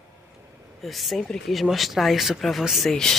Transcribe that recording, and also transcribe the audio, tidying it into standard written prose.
Eu sempre quis mostrar isso pra vocês.